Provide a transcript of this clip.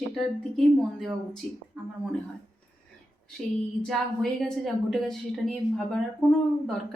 সেটার দিকেই মন দেওয়া উচিত আমার মনে হয়। সেই যা হয়ে গেছে, যা ঘটে গেছে সেটা নিয়ে ভাবার আর কোনো দরকার।